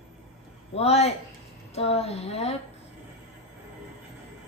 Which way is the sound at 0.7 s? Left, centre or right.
Centre.